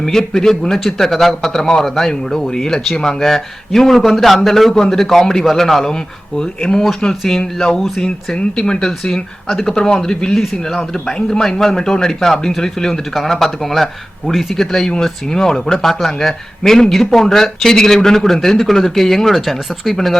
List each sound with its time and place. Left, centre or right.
0.0 s speech: centre
8.4 s speech: left
9.5 s speech: centre
9.7 s speech: left; by 20.1 s centre